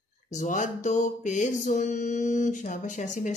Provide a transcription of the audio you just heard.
ज़्वाद दो पेश ज़ुन, शाबाश, ऐसी मेरे।